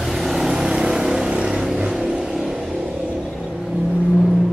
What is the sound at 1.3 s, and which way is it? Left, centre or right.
Vehicle, right.